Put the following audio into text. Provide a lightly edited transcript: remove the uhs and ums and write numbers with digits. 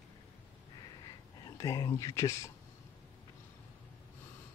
And then you just